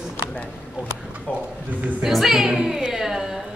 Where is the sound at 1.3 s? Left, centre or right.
Centre.